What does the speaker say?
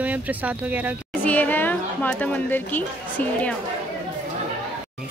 प्रसाद वगैरह। ये है माता मंदिर की सीढ़ियाँ।